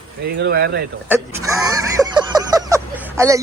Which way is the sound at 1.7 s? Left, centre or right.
Centre.